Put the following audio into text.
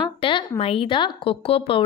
முட்டை, மைதா, cocoa powder.